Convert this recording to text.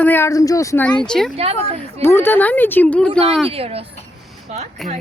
Sana yardımcı olsun anneciğim. Gel bakalım. Buradan anneciğim, buradan. Buradan giriyoruz. Bak.